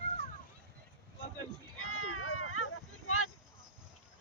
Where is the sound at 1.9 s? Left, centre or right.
Left.